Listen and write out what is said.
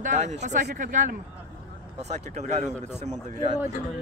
Pasakė, kad galima. Pasakė, kad galima, bet jisai man доверяет.